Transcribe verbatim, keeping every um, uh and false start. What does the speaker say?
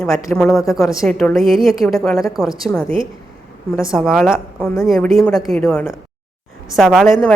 വറ്റൽമുളകൊക്കെ കുറച്ചേ ഇട്ടുള്ളൂ. എരിയൊക്കെ ഇവിടെ വളരെ കുറച്ച് മതി. നമ്മുടെ സവാള ഒന്ന് ഞെവിടിയും കൂടെ ഒക്കെ ഇടുവാണ്. സവാള എന്ന്.